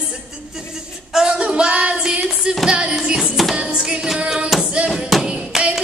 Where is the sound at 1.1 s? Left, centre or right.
Centre.